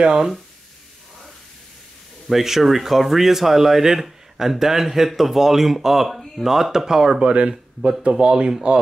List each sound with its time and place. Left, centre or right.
0.0 s speech: centre
2.2 s speech: centre; by 8.5 s right